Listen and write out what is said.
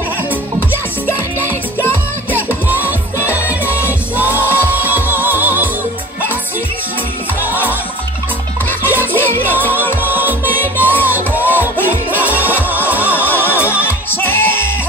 Yesterday's gone. Yesterday's gone. I see Jesus. And tomorrow may never be mine. Say.